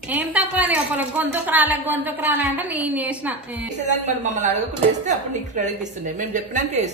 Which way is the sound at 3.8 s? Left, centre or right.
Right.